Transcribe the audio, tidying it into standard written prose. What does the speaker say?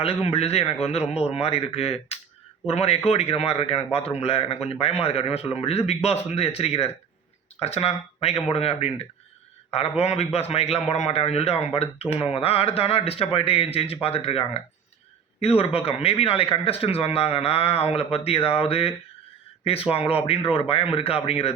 அழுகும் பொழுது எனக்கு வந்து ரொம்ப ஒரு மாதிரி இருக்குது, ஒரு மாதிரி எக்கோ அடிக்கிற மாதிரி இருக்குது எனக்கு பாத்ரூமில், எனக்கு கொஞ்சம் பயமாக இருக்குது அப்படின்னு சொல்லும் பொழுது பிக் பாஸ் வந்து எச்சரிக்கிறார், அர்ச்சனா மயக்கம் போடுங்க அப்படின்ட்டு. அட போங்க பிக் பாஸ், மைக்கெலாம் போட மாட்டேன் அப்படின்னு சொல்லிட்டு அவங்க படுத்து தூங்கினவங்க தான். அடுத்து ஆனால் டிஸ்டர்ப் ஆகிட்டே ஏஞ்சி ஏஞ்சி பார்த்துட்டு இருக்காங்க. இது ஒரு பக்கம். மேபி நாளை கண்டஸ்டன்ஸ் வந்தாங்கன்னா அவங்கள பற்றி ஏதாவது பேசுவாங்களோ அப்படின்ற ஒரு பயம் இருக்கா அப்படிங்கிறது.